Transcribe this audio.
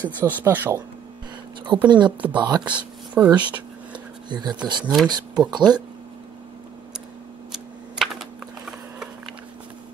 It's so special. So opening up the box, first you get this nice booklet.